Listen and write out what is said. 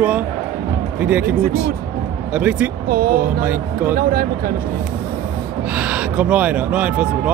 Bringt die Ecke gut. Er bringt sie. Oh mein Gott. Genau dahin, wo keiner steht. Komm, noch einer, noch ein Versuch, noch